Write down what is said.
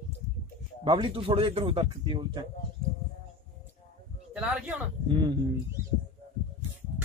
ببلی، توں تھوڑا جیہا ایدھر ہو، درخت دی اوہ چ۔ چلا رکھی ہن۔ ہوں ہوں۔